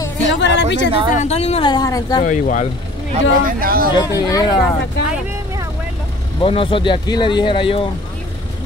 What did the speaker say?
Si yo fuera la bicha de San Antonio no la dejara entrar. Yo igual. Yo te dijera. Ahí viven mis abuelos. Vos no sos de aquí, le dijera yo.